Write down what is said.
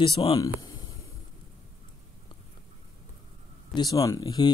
This one, he